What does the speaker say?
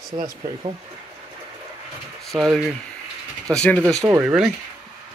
So that's pretty cool. So that's the end of the story, really.